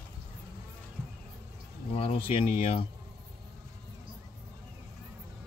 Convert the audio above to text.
Maaram siya niya.